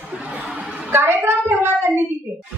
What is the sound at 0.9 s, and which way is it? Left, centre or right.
A woman's voice, right.